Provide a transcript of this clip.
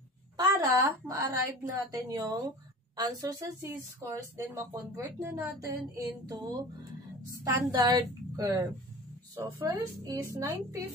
Para ma-arrive natin yung answer sa z-scores, then ma-convert na natin into standard curve. So, first is 950.